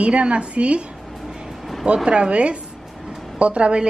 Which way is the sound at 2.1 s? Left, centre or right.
Right.